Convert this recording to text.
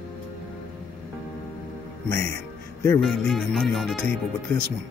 Man, they're really leaving money on the table with this one.